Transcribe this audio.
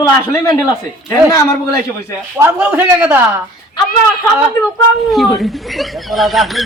আসলে মেন্ডেল আছে, দেখ না আমার বগলে এসে বসে। ওর বলে বসে কাকা। আব্বা, খাবার দিব কম। কলা গাছ।